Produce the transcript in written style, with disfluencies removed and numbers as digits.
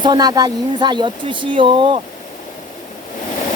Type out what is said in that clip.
나가 인사 여쭈시오.